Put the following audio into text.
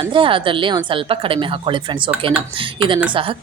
ಅಂದರೆ ಅದರಲ್ಲಿ ಒಂದು ಸ್ವಲ್ಪ ಕಡಿಮೆ ಹಾಕ್ಕೊಳ್ಳಿ ಫ್ರೆಂಡ್ಸ್, ಓಕೆನಾ? ಇದನ್ನು ಸಹ.